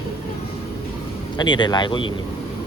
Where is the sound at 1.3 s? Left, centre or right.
Centre.